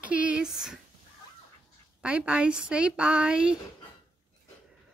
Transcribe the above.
Kiss. Bye bye, say bye.